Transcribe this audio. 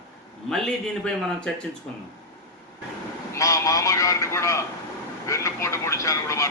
మళ్ళీ దీనిపై మనం చర్చించుకుందాం. మా మామగారిని కూడా వెన్నుపోటు పొడిచాను కూడా.